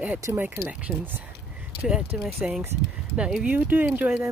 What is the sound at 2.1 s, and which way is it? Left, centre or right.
Speech, centre.